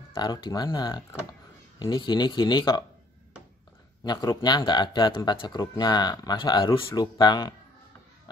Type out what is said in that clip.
Taruh di mana? Kok ini gini-gini kok nyekrupnya nggak ada tempat sekrupnya, masa harus lubang.